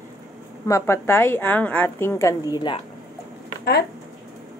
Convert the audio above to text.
Mapatay ang ating kandila. At